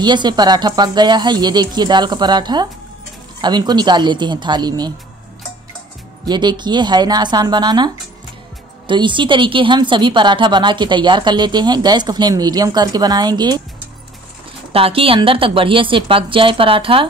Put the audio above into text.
ये से पराठा पक गया है। ये देखिए दाल का पराठा। अब इनको निकाल लेते हैं थाली में। ये देखिए है ना आसान बनाना। तो इसी तरीके हम सभी पराठा बना के तैयार कर लेते हैं। गैस का फ्लेम मीडियम करके बनाएंगे ताकि अंदर तक बढ़िया से पक जाए पराठा।